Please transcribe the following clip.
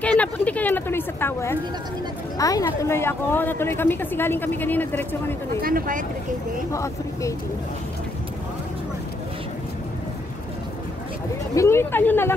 Hindi kaya natuloy sa tower? Hindi na kami natuloy. Ay, natuloy ako. Natuloy kami kasi galing kami kanina. Diretso kami tuloy. Ano ba 3 KD? Oo, 3 KD. Bingitan nyo na lang.